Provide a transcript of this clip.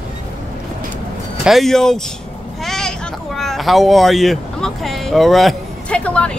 Hey, Yosh. Hey, Uncle Rob. How are you? I'm okay. All right. Take a lot of